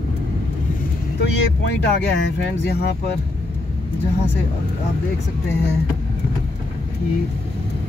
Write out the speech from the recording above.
तो ये पॉइंट आ गया है फ्रेंड्स यहाँ पर, जहाँ से आप देख सकते हैं कि।